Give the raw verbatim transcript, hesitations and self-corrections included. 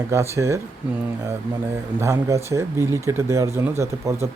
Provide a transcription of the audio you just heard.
গাছের মানে ধান গাছে বিলি কেটে দেওয়ার জন্য, যাতে পর্যাপ্ত।